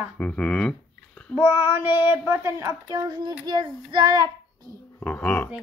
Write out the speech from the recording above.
Bo ten obciążnik jest za lekki. Aha.